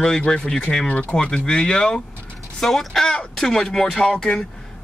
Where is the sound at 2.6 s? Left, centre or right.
Centre.